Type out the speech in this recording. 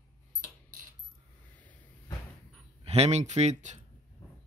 Hemming feet.